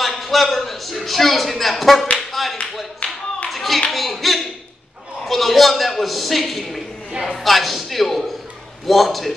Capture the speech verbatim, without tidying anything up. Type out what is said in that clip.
My cleverness in choosing that perfect hiding place to keep me hidden from the one that was seeking me, I still wanted.